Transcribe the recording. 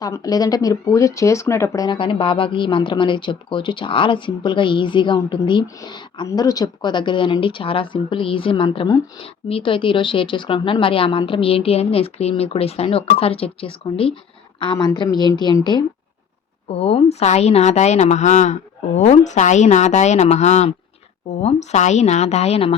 లేదంటే మీరు పూజ చేసుకునేటప్పుడైనా కానీ బాబాకి ఈ మంత్రం అనేది చెప్పుకోవచ్చు. చాలా సింపుల్గా ఈజీగా ఉంటుంది, అందరూ చెప్పుకోదగ్గదేనండి. చాలా సింపుల్ ఈజీ మంత్రము మీతో అయితే ఈరోజు షేర్ చేసుకుంటున్నాను. మరి ఆ మంత్రం ఏంటి అనేది నేను స్క్రీన్ మీద కూడా ఇస్తానండి, ఒక్కసారి చెక్ చేసుకోండి. ఆ మంత్రం ఏంటి అంటే ఓం సాయినాథాయ నమః, ఓం సాయినాథాయ నమః, ఓం సాయినాథాయ నమః.